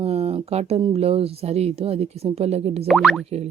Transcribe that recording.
Cotton blouse sari ಇದು, ಅದಕ್ಕೆ ಸಿಂಪಲ್ಲಾಗಿ ಡಿಸೈನ್ ಮಾಡೋಕ್ಕೆ ಹೇಳಿ.